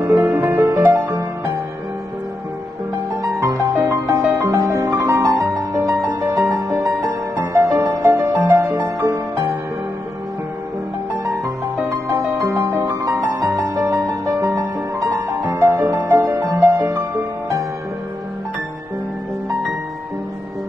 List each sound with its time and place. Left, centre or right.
0.0 s music: right
3.3 s music: right
7.6 s music: right
8.1 s music: right
12.1 s music: right
14.4 s music: right
15.8 s music: right
16.1 s music: right